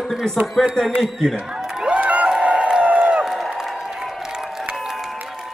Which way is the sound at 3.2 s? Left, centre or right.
Centre.